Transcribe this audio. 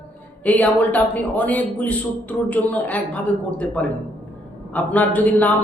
এই আমলটা আপনি অনেকগুলি শত্রুর জন্য একভাবে করতে পারেন। আপনার যদি নাম